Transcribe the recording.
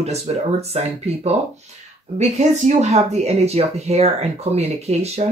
This with earth sign people, because you have the energy of hair and communication.